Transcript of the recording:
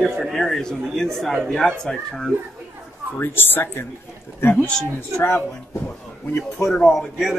Different areas on the inside or the outside turn for each second that that machine is traveling. When you put it all together,